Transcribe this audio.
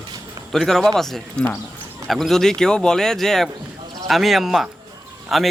তরিকার অভাব আছে? না না। এখন যদি কেউ বলে যে আমি আম্মা, আমি।